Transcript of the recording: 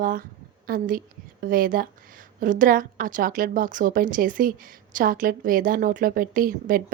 అంది వేద. రుద్ర ఆ chocolate box open చేసి చాక్లెట్ వేద నోట్లో పెట్టి బెడ్.